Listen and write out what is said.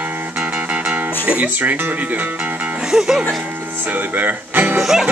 Hey, E-string, what are you doing? Silly bear.